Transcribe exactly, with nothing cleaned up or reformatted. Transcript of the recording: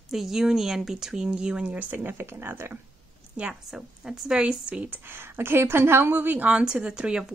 the union between you and your significant other. Yeah, so that's very sweet. Okay, but now moving on to the Three of